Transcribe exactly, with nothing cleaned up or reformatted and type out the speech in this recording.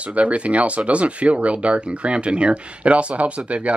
With everything else, so it doesn't feel real dark and cramped in here. It also helps that they've got